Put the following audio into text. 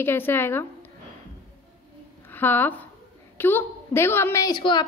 कैसे आएगा, हाफ। क्यों, देखो अब मैं इसको आप।